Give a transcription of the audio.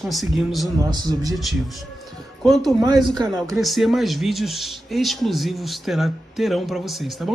Conseguimos os nossos objetivos. Quanto mais o canal crescer, mais vídeos exclusivos terão para vocês, tá bom?